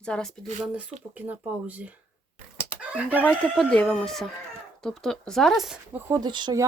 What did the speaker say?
Зараз піду занесу, поки на паузі. Ну, давайте подивимося. Тобто зараз виходить, що я.